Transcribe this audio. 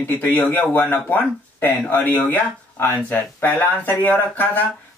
तो ये हो गया 1/10 और ये हो गया आंसर। पहला आंसर ये रखा था।